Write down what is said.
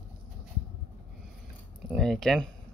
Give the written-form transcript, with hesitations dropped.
There you can.